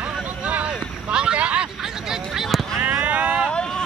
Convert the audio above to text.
Còn.